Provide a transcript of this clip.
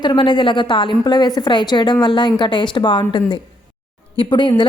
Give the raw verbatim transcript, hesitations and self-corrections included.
తురుము అనేది ఇలాగ తాలింపులో వేసి ఫ్రై చేయడం వల్ల ఇంకా టేస్ట్ బాగుంటుంది. ఇప్పుడు ఇందులో.